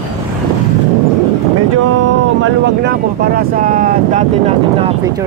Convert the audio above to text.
Medyo maluwag na kumpara sa dati natin na feature.